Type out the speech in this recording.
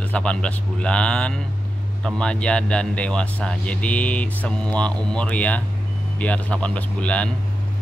18 bulan, remaja dan dewasa. Jadi semua umur ya di atas 18 bulan.